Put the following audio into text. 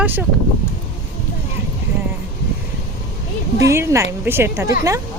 আসো। হ্যাঁ, ভিড় নাই বেশি একটা, ঠিক না?